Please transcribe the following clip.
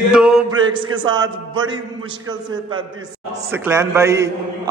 दो ब्रेक्स के साथ बड़ी मुश्किल से 35। सकलैन भाई।